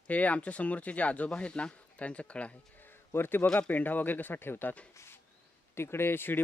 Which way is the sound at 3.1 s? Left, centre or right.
Left.